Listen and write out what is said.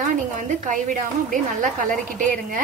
நீங்கள் வந்து கைவிடாமல் அப்படியே நல்லா கலரிக்கிட்டே இருங்க.